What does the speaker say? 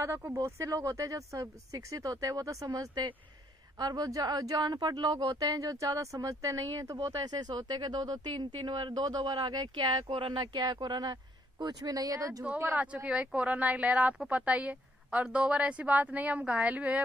ज़्यादा को बहुत से लोग होते हैं जो सब शिक्षित होते हैं वो तो समझते, और वो जो अनपढ़ लोग होते हैं जो ज़्यादा समझते नहीं है तो बहुत ऐसे सोचते हैं कि दो दो तीन तीन बार दो दो बार आ गए, क्या है कोरोना, क्या है कोरोना, कुछ भी नहीं है। तो दो बार आ चुकी है भाई कोरोना की लहर, आपको पता ही है। और दो बार ऐसी बात नहीं, हम घायल भी हुए।